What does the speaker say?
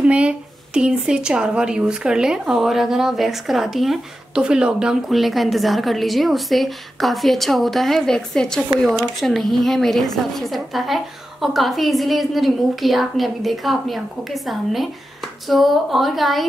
में 3 से 4 बार यूज़ कर लें। और अगर आप वैक्स कराती हैं तो फिर लॉकडाउन खुलने का इंतज़ार कर लीजिए, उससे काफ़ी अच्छा होता है। वैक्स से अच्छा कोई और ऑप्शन नहीं है मेरे हिसाब से सकता है। और काफ़ी इजीली इसने रिमूव किया, आपने अभी देखा अपनी आंखों के सामने। सो और गाइस।